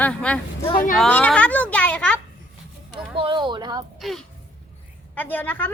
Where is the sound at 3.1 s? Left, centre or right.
Right.